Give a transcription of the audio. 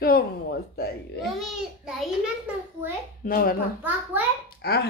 ¿Cómo está ahí? Mami, ahí no fue. No, ¿verdad? Papá fue. Ah,